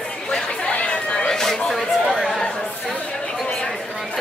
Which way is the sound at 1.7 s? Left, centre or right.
Centre.